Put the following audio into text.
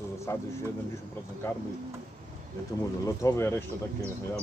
Zasady 70% karmy, jak to mówię, lotowe, a reszta takie, ja.